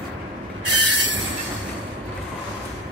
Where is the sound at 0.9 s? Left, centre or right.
Right.